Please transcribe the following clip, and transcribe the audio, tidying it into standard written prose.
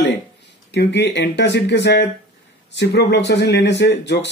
लें, क्योंकि एंटासिड के साथ सिप्रोफ्लॉक्सासिन लेने से।